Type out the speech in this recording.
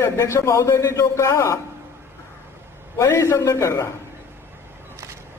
अध्यक्ष महोदय ने जो कहा वही संघ कर रहा है।